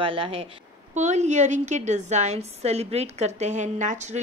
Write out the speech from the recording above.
वाला है। Perl earring के डिज़ाइन सेलिब्रेट करते हैं नेचुरल।